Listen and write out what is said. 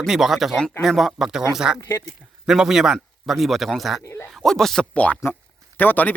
นี่บอกครับเจ้าของแม่นบ่บักเจ้าของสระ เท็จอีก แม่นบ่ผู้ใหญ่บ้านบักนี่บ่เจ้าของสระโอ้ยบ่สปอร์ตเนาะแต่ว่าตอนนี้